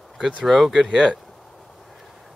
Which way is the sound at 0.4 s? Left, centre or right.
Centre.